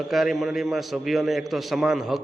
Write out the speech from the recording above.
સહકારી મંડળીમાં સભ્યોને એક તો સમાન હક.